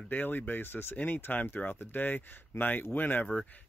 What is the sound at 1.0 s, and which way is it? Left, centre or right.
Speech, left.